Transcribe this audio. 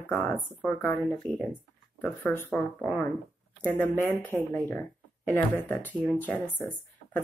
Gods for Garden of Eden, the first born. Then the man came later, and I read that to you in Genesis. But